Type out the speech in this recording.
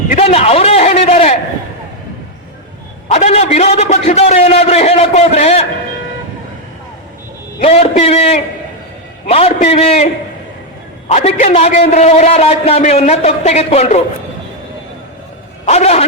ಇದನ್ನ ಅವರೇ ಹೇಳಿದ್ದಾರೆ. ಅದನ್ನ ವಿರೋಧ ಪಕ್ಷದವರು ಏನಾದ್ರೂ ಹೇಳಕ್ ಹೋದ್ರೆ ನೋಡ್ತೀವಿ, ಮಾಡ್ತೀವಿ. ಅದಕ್ಕೆ ನಾಗೇಂದ್ರವರ ರಾಜೀನಾಮೆಯನ್ನ ತೆಗೆದುಕೊಂಡ್ರು. ಆದ್ರೆ.